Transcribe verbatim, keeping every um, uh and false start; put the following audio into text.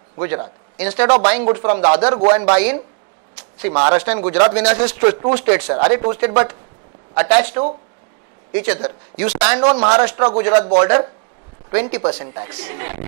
Gujarat. Instead of buying goods from the other, go and buy in, see, Maharashtra and Gujarat, when I say two states, sir. Are two states but attached to each other. You stand on Maharashtra Gujarat border, twenty percent tax.